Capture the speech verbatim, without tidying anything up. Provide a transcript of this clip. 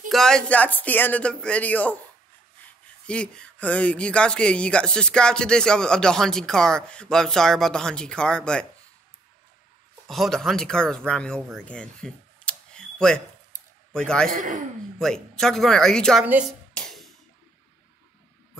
Guys, that's the end of the video. You, uh, you guys can you guys subscribe to this of, of the hunting car. But I'm sorry about the hunting car, but I hope the hunting car doesn't ram me over again. Wait, wait, guys, wait, Chucky Brian, are you driving this?